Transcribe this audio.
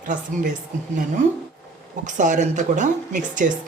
రసం వేసుకుంటున్నాను. ఒకసారి అంతా కూడా మిక్స్ చేసుకుంటున్నాను.